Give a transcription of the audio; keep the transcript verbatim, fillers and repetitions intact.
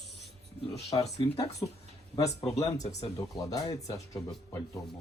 шар слімтексу. Без проблем це все докладається, щоб пальто було.